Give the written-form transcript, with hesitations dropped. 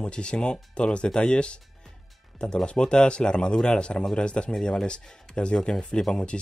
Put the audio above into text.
Muchísimo todos los detalles, tanto las botas, la armadura, las armaduras estas medievales, ya os digo que me flipan muchísimo.